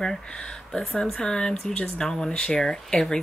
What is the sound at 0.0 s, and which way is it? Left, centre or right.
Speech, centre.